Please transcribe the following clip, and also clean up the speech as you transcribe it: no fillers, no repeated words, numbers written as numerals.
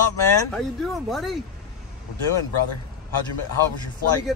Up, man? How you doing, buddy? We're doing, brother. How was your flight?